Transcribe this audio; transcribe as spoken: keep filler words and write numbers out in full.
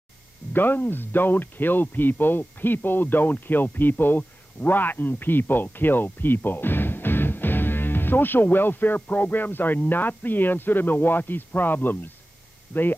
Guns don't kill people. People don't kill people. Rotten people kill people. Social welfare programs are not the answer to Milwaukee's problems. They